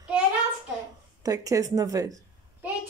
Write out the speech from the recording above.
Դե Թե քեզ նվեր։ Դե։